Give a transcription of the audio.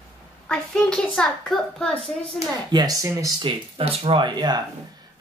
I think it's that cook person, isn't it? Yeah, Sinistea. That's right, yeah.